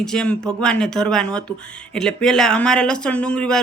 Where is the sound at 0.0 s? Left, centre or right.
Centre.